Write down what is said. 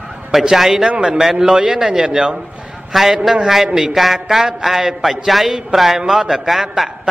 បច្ច័យហ្នឹងមិនមែនលុយទេណាញាតិញោម។ ហេតុហ្នឹងហេតុនៃការកើត ឯបច្ច័យប្រែមកតការត